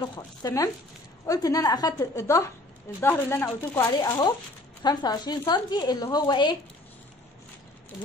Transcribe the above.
خالص. تمام. قلت ان أنا اخدت الظهر اللي أنا قلت لكم عليه اهو 25 سم، اللي هو إيه؟ اللي